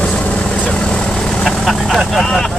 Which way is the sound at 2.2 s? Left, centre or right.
Centre.